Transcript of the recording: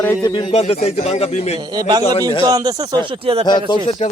এই যে বিম কান্দেছে, এই যে ভাঙ্গা বিম, এই বাংলা বিম তো আনতেছে 64,000 টাকা। 64।